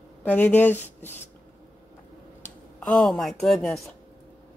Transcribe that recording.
But it is, oh my goodness.